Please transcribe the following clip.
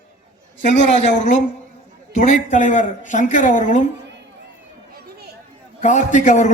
செல்வராஜ் அவர்களும், துணைத் தலைவர் சங்கர் அவர்களும், கார்த்திக் அவர்களும்.